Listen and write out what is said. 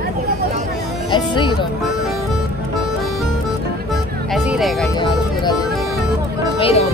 ऐसे ही रहो, ऐसे ही रहेगा ये आज पूरा दिन। वही रहो।